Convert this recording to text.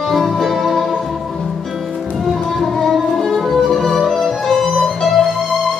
(no speech)